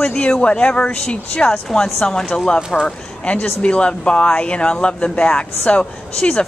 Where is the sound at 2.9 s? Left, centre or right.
Left.